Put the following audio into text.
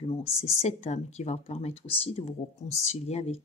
C'est cet homme qui va vous permettre aussi de vous réconcilier avec.